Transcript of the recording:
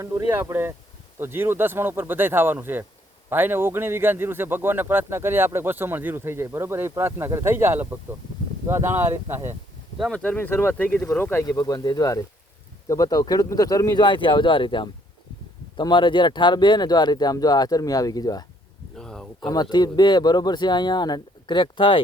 ઠંડુ રહીએ આપણે તો જીરું 10 મણ ઉપર બધાય થવાનું છે. ભાઈને 19 વીઘાનું જીરું છે. ભગવાનને પ્રાર્થના કરીએ આપણે 200 મણ જીરું થઈ જાય, બરોબર? એ પ્રાર્થના કરીએ, થઈ જાય લગભગ. તો જો આ દાણા આ રીતના છે. જો આમાં ચરમીની શરૂઆત થઈ ગઈ હતી પણ રોકાઈ ગઈ, ભગવાન દે. જો આ રીતે તો બતાવો ખેડૂત મિત્રો, ચરમી જો અહીંથી આવે, જો આ રીતે આમ તમારે જ્યારે ઠાર બે ને, જો આ રીતે આમ જો આ ચરમી આવી ગઈ. જો આ આમાંથી બે બરોબર છે અહીંયા અને ક્રેક થાય.